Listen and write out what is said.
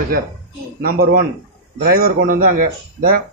Sir. Number 1 driver கொண்டு வந்து அங்கே இந்த.